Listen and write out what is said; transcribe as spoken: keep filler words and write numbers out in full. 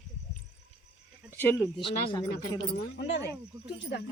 చెల్లు.